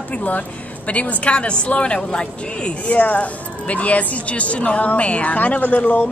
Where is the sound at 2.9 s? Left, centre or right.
Left.